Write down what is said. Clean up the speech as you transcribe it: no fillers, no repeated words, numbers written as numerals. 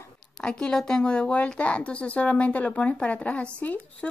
Aquí lo tengo de vuelta, entonces solamente lo pones para atrás así.